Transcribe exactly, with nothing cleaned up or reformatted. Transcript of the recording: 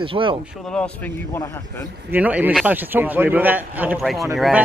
As well. I'm sure the last thing you want to happen. You're not even supposed to talk to me without breaking your hand.